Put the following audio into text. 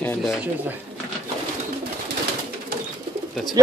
And that's